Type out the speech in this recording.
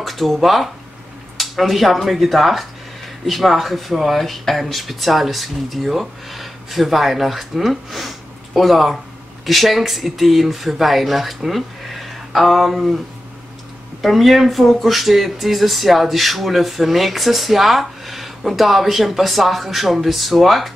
Oktober und ich habe mir gedacht, ich mache für euch ein spezielles Video für Weihnachten oder Geschenksideen für Weihnachten. Bei mir im Fokus steht dieses Jahr die Schule für nächstes Jahr und da habe ich ein paar Sachen schon besorgt.